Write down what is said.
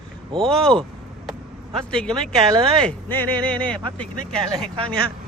โอ้ พลาสติกยังไม่แกะเลยนี่นี่นี่นี่พลาสติกยังไม่แกะเลยข้างเนี้ย